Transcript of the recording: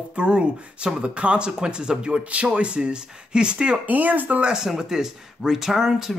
Through some of the consequences of your choices, he still ends the lesson with this: return to